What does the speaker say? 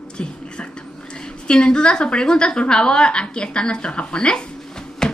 Sí, exacto. Si tienen dudas o preguntas, por favor, aquí está nuestro japonés.